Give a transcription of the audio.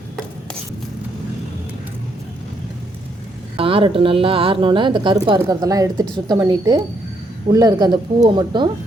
ஆறட்டும். நல்லா ஆறினோன்னே இந்த கருப்பாக இருக்கிறதெல்லாம் எடுத்துகிட்டு சுத்தம் பண்ணிவிட்டு உள்ளே இருக்க அந்த பூவை மட்டும்.